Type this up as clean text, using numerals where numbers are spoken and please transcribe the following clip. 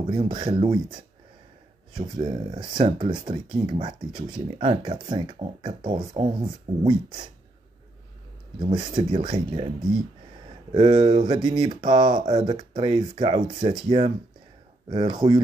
وندخل le 8. شوف Simple Striking ما حطيتوش، يعني 1 4 5 14 11 8، هما ستة ديال الخيل اللي عندي. غادي يبقى داك ال 13 كعاود septième. الخيول.